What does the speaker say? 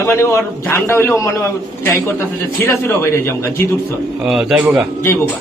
মানে ওর ঝান্ডা হইলেও মানে ট্রাই করতেছে যে ছিঁড়া ছিঁড়া বাইরে যামগা জিদুর সর। যাইবো গা। যাইবো গা।